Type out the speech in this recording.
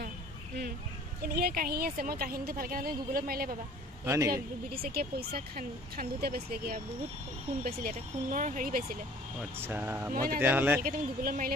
ইয়াৰ কাহিনী আছে, মই কাহিনীটো ভালকৈ নাজানো, গুগলত মাৰিলে পাবা। হয় নেকি? ব্ৰিটিছে কিবা পইচা খান্দোতে পাইছিলে, কিবা বহুত সোণ পাইছিলে ইয়াতে, সোণৰ হেৰি পাইছিলে। আচ্ছা, মই তেতিয়াহ'লে তুমি গুগলত মাৰিলে।